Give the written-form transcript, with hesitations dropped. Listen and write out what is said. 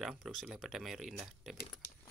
Produksi oleh PT Mayur Indah Tbk.